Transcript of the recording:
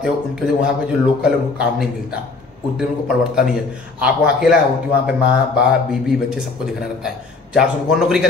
उनके जो वहाँ पे जो लोकल है उनको काम नहीं मिलता, उतने उनको परवड़ता नहीं है। आप वहाँ अकेला है, उनकी वहाँ पे माँ बाप बीवी बच्चे सबको देखना रहता है। 400 में कौन नौकरी करे?